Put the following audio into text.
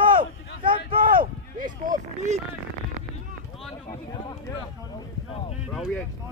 Tempo! Yes, go for it! Brilliant.